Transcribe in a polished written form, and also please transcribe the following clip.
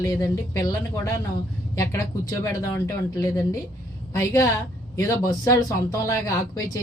లేదండి. పిల్లని కూడా ఎక్కడ కూర్చోబెడదామంటే ఉండలేదండి. పైగా ఏదో బస్సు వాళ్ళు సొంతంలాగా ఆక్యుపై.